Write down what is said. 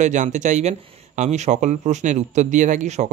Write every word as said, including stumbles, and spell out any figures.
জানতে চাইবেন, আমি সকল প্রশ্নের উত্তর দিয়ে থাকি। সকল।